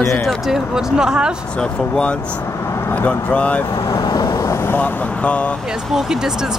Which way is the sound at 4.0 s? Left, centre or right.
Left.